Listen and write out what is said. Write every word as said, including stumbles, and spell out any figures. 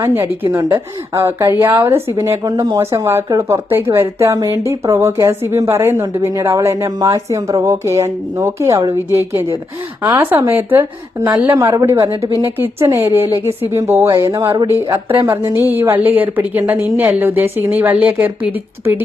ആഞ്ഞടിക്കുന്നുണ്ട്. ആ, കഴിയാതെ സിബിനെ കൊണ്ട് മോശം വാക്കുകൾ പുറത്തേക്ക് വരുത്താൻ വേണ്ടി പ്രൊവോക്ക് ചെയ്യാൻ സിബിൻ പറയുന്നുണ്ട്. പിന്നീട് അവൾ എന്നെ മാക്സിമം പ്രൊവോക്ക് ചെയ്യാൻ നോക്കി, അവൾ വിജയിക്കുകയും ചെയ്തു. ആ സമയത്ത് നല്ല മറുപടി പറഞ്ഞിട്ട് പിന്നെ കിച്ചൺ ഏരിയയിലേക്ക് സിബിൻ പോവുക എന്ന മറുപടി അത്രയും പറഞ്ഞ്, നീ ഈ വള്ളി കയറി പിടിക്കണ്ട, നിന്നെ അല്ല ഉദ്ദേശിക്കുന്നത്, ഈ വള്ളിയെ കയറി പിടി പിടി.